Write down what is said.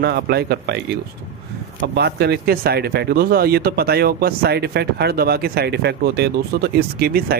Apply कर पाएगी दोस्तों। अब बात करें इसके साइड इफ़ेक्ट। दोस्तों ये तो पता ही होगा, साइड इफ़ेक्ट हर दवा के साइड इफ़ेक्ट होते हैं दोस्तों, तो इसके भी साइड